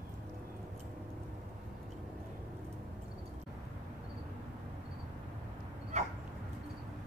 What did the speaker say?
(no speech)